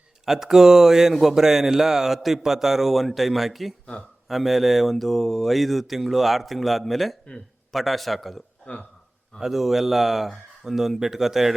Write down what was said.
ಅದಕ್ಕೂ ಏನು ಗೊಬ್ಬರ ಏನಿಲ್ಲ, 10-26 ಒಂದು ಟೈಮ್ ಹಾಕಿ, ಆಮೇಲೆ ಒಂದು 5 ತಿಂಗಳು 6 ತಿಂಗಳು ಆದಮೇಲೆ ಪಟಾಶ್ ಹಾಕೋದು. ಅದು ಎಲ್ಲ ಒಂದೊಂದು ಬೆಟ್ಕತ.